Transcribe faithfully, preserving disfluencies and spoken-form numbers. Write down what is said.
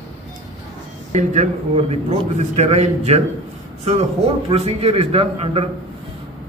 Gel over the probe. This is sterile gel. So the whole procedure is done under